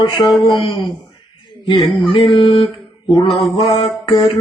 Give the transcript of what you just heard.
ദോഷവും എന്നിൽ ഉളവാക്കരുതേ.